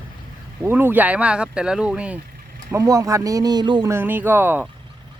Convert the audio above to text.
โอ้ลูกใหญ่มากครับ แต่ละลูกนี่มะม่วงพันธุ์นี้นี่ลูกหนึ่งนี่ก็